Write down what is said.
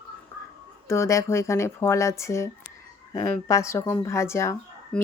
তো দেখো এখানে ফল আছে, 5 রকম ভাজা।